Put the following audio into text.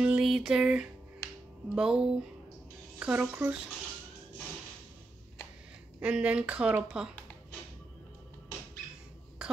Leader, Bow, Cuddle Cruise, and then Cuddlepaw.